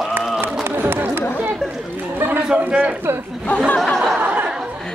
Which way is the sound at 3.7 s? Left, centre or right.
Centre.